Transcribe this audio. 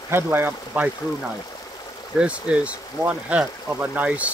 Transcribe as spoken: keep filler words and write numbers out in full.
Headlamp by ThruNite. This is one heck of a nice